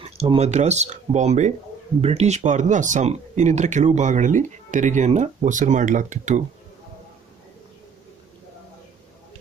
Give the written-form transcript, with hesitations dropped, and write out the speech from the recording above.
Madras, Bombay, British ಭಾರತದ ಅಸ್ಸಾಂ ಇನ್ನಿತರ ಕೆಲವು ಭಾಗಗಳಲ್ಲಿ ತೆರಿಗೆಯನ್ನು ವಸೂಲು ಮಾಡಲಾಗ್ತಿತ್ತು.